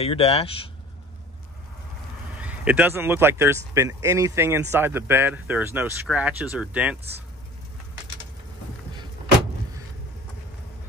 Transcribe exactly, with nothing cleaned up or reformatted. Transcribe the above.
Your dash. It doesn't look like there's been anything inside the bed. There's no scratches or dents.